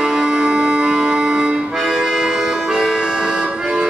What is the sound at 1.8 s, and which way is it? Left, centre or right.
Accordion, centre.